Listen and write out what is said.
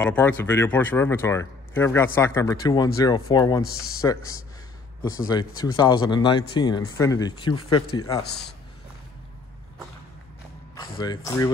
Auto Parts, a video portion of inventory. Here I've got stock number 210416. This is a 2019 Infiniti Q50S. This is a 3